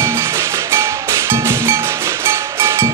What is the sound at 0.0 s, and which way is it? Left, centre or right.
Music, right.